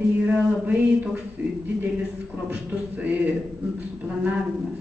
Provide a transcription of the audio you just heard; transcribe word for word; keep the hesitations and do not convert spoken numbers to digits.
Tai yra labai toks didelis kruopštus suplanavimas.